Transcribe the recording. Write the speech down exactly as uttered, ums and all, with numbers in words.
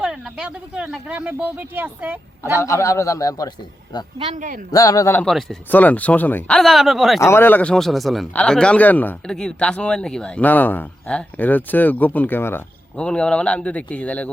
করেন না, বেয়াদবি করেন না, গ্রামে বউ বেটি আছে। আচ্ছা, আপনার আপনার যান ভাই, আমি পরে আসতেছি, যান। গান গায়েন না। যান, আপনার যান, আমি পরে আসতেছি। চলেন, সমস্যা নাই। আরে যান, আপনার পরে আসতেছি। আমার এলাকা, সমস্যা নাই, চলেন। আর আপনার- গান গায়েন না। এটা কি টাচ মোবাইল নাকি ভাই? না না না। হ্যাঁ, এটা হচ্ছে গোপন ক্যামেরা। গোপন ক্যামেরা মানে আমি তো দেখতেছি তাহলে।